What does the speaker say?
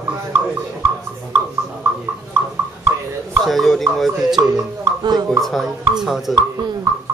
现在又另外一批旧人被鬼插着。